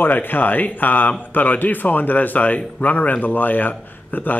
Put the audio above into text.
Okay, but I do find that as they run around the layout that